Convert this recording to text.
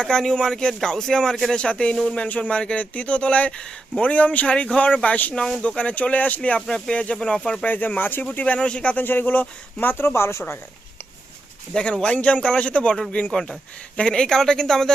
Dhaka new market, Gausia মার্কেটের সাথে এই নূর ম্যানশন মার্কেটের তৃতীয় তলায় মরিয়ম শাড়ি ঘর 22 নং দোকানে চলে আসলে আপনারা পেয়ে যাবেন অফার প্রাইসে মাছিবুটি বেনারসি কাতান শাড়িগুলো মাত্র 1200 টাকায়। দেখেন ওয়াইন জাম কালার সাথে bottle green contrast. দেখেন এই কালারটা কিন্তু আমাদের।